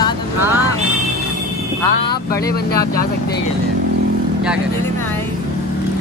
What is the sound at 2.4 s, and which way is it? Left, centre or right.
Speech, left.